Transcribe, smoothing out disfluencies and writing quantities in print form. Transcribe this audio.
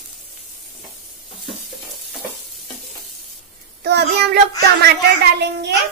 तो अभी हम लोग टमाटर डालेंगे।